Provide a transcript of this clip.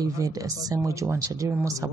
David Ssemujju and Shadiru Musa.